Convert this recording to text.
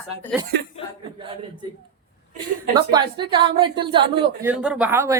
ನಾ first camera ಇಟ್ಟಿಲ್ ಚಾಲು ಇಲ್ದ್ರ ಬಹಳ.